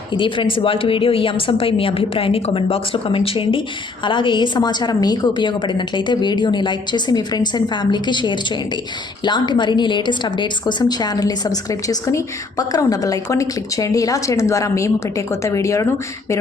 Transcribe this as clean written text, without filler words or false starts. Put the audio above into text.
ఇది ఫ్రెండ్స్ ఇవాల్టి వీడియో. ఈ అంశంపై మీ అభిప్రాయాన్ని కామెంట్ బాక్స్లో కామెంట్ చేయండి. అలాగే ఈ సమాచారం మీకు ఉపయోగపడినట్లయితే వీడియోని లైక్ చేసి మీ ఫ్రెండ్స్ అండ్ ఫ్యామిలీకి షేర్ చేయండి. ఇలాంటి మరిన్ని లేటెస్ట్ అప్డేట్స్ కోసం ఛానల్ని సబ్స్క్రైబ్ చేసుకుని పక్కన ఉన్న బెల్ ఐకాన్ని క్లిక్ చేయండి. ఇలా చేయడం ద్వారా మేము పెట్టే కొత్త వీడియోలను మీరు